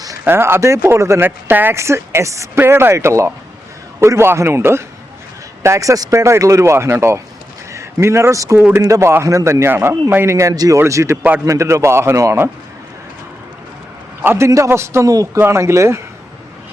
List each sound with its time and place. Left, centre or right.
0.3 s speech: right
2.6 s a man's voice: right
8.5 s speech: centre
8.8 s speech: right
10.5 s speech: right
10.8 s speech: right
14.2 s speech: right
15.0 s speech: right
15.4 s speech: right